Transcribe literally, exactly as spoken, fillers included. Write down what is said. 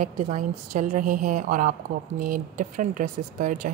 नेक designs चल रहे हैं और आपको अपने डिफरेंट ड्रेसेस पर चाहे।